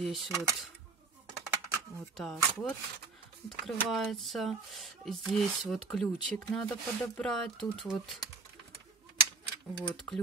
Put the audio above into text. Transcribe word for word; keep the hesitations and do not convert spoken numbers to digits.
Здесь вот, вот так вот открывается. Здесь вот ключик надо подобрать. Тут вот, вот ключ.